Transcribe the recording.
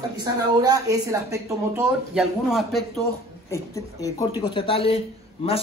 Enfatizar ahora es el aspecto motor y algunos aspectos corticoestriatales más.